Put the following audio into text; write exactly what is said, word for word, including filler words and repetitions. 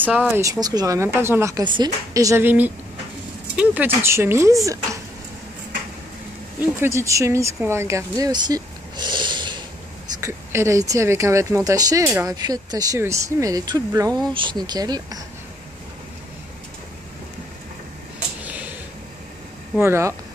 Ça, et je pense que j'aurais même pas besoin de la repasser. Et j'avais mis une petite chemise. Une petite chemise qu'on va regarder aussi. Parce qu'elle a été avec un vêtement taché. Elle aurait pu être tachée aussi, mais elle est toute blanche, nickel. Voilà.